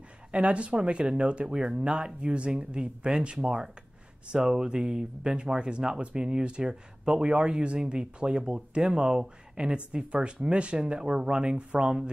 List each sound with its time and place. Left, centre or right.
0.3 s speech: right